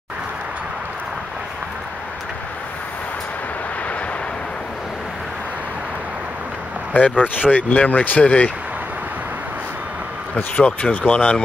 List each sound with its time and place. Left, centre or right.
6.9 s speech: left
10.3 s speech: left